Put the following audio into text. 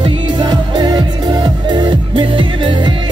Dieser Welt. Mit dir will